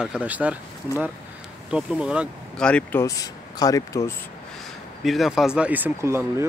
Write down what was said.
Arkadaşlar bunlar toplum olarak Gariptos, Kariptos, birden fazla isim kullanılıyor.